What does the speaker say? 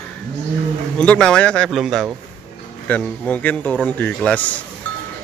Untuk namanya saya belum tahu dan mungkin turun di kelas.